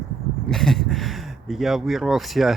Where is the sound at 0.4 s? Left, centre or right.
Centre.